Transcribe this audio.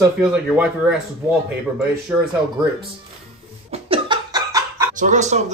Stuff feels like you're wiping your ass with wallpaper, but it sure as hell grips. So we're going to start with